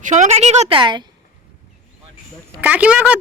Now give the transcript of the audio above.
সোমা কাকি কোথায়? কাকিমা কোথায়?